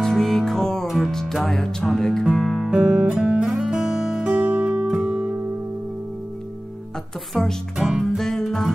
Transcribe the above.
Three chords diatonic. At the first one they laughed.